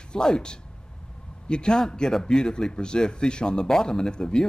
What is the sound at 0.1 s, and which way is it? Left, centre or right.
Speech, centre.